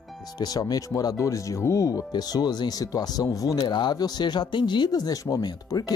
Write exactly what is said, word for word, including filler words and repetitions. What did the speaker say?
Especialmente moradores de rua, pessoas em situação vulnerável, sejam atendidas neste momento. Por quê?